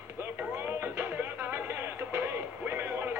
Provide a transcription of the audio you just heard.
The brawl is about to begin. Hey, we may want to